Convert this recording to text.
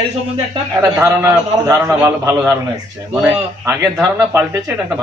সম্বন্ধে একটা ধারণা ভালো ভালো ধারণা এসেছে, মানে আগের ধারণা পাল্টেছে, এটা একটা।